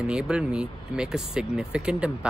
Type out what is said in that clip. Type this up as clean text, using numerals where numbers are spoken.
Enabled me to make a significant impact.